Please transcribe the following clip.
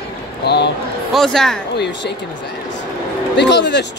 Wow. What was that? Oh, he was shaking his ass. They called it a